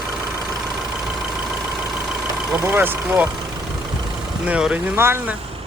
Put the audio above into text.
Лобове скло не оригінальне.